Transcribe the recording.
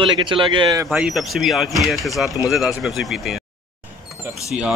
तो लेके चला गया है भाई, पेप्सी भी आ गई है इसके साथ, तो मज़ेदार से पेप्सी पीते हैं। पेप्सी आ।